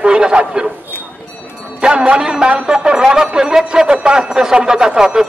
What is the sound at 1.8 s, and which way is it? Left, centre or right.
A man's voice, centre.